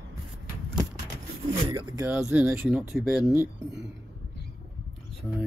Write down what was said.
Yeah, you got the guards in, actually not too bad in it. So.